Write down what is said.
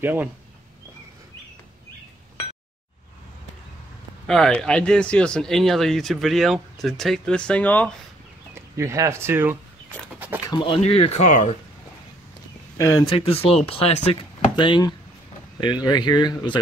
Going. Alright, I didn't see this in any other YouTube video. To take this thing off, you have to come under your car and take this little plastic thing right here. It was like